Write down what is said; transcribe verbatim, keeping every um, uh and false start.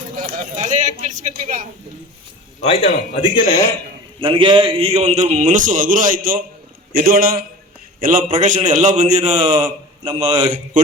ತಲೆ ಯಾಕೆ ಕೆಡಿಸ್ಕೊತೀರಾ? ಆಯ್ತಣ್ಣ, ಅದಕ್ಕೇನೆ ನನಗೆ ಈಗ ಒಂದು ಮನಸ್ಸು ಹಗುರ ಆಯ್ತು. ಇದು ಅಣ್ಣ, ಎಲ್ಲ ಪ್ರಕಾಶ್ ಅಣ್ಣ ಎಲ್ಲ ಬಂದಿರೋ ನಮ್ಮ.